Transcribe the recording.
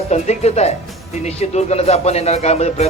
संदिग्धता आहे ती निश्चित दूर करण्याचा आपण येणाऱ्या काळामध्ये प्रयत्न.